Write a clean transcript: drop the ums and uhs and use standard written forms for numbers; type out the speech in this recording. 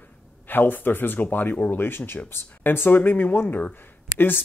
health, their physical body, or relationships. And so it made me wonder, is